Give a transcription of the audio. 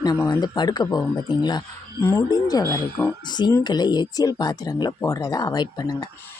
நம்ம வந்து படுக்க போவோம் பார்த்தீங்களா, முடிஞ்ச வரைக்கும் சிங்கில் எச்சில் பாத்திரங்களை போடுறத அவாய்ட் பண்ணுங்கள்.